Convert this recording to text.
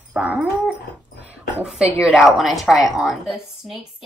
front. We'll figure it out when I try it on. The snakeskin.